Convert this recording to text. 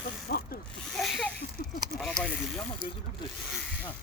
Arabayla geliyor ama gözü burada işte. Ha.